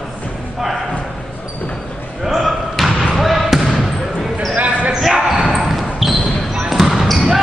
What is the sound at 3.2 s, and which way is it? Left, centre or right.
Basketball bounce, centre.